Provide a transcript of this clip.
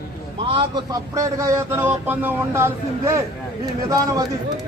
మాకు సపరేట్గా వేతన ఒప్పందం ఉండాల్సిందే. మీ విధానం అది.